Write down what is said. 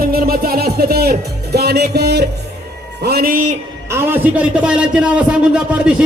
संगनमत झालं असतं तर गाणेकर आणि आवासीकर इथं बैलांची नावं सांगून जा परदेशी.